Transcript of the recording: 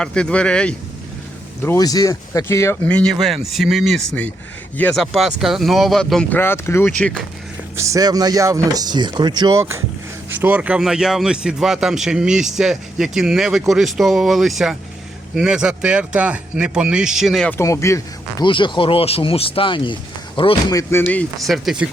Карти дверей. Друзі, такий є мінівен, сімимісний. Є запаска нова, домкрат, ключик, все в наявності. Крючок, шторка в наявності, два там ще місця, які не використовувалися, не затерта, не понищений автомобіль в дуже хорошому стані. Розмитнений, сертифікований.